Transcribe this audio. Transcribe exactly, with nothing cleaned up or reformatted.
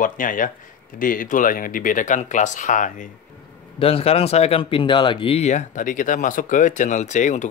Wattnya ya. Jadi itulah yang dibedakan kelas H ini. Dan sekarang saya akan pindah lagi ya. Tadi kita masuk ke channel C untuk.